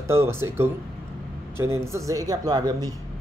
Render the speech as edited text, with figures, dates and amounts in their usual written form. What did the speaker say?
Tơ và sợi cứng, cho nên rất dễ ghép loa với âm ly.